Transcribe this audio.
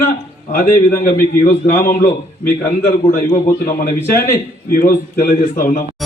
అదే విధంగా మీకు ఈరోజు గ్రామంలో మీకు అందరు కూడా ఇవ్వబోతున్నాం అనే విషయాన్ని ఈరోజు తెలియజేస్తా ఉన్నాం.